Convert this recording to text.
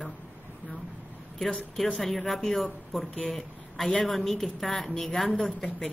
¿no? Quiero salir rápido porque hay algo en mí que está negando esta experiencia.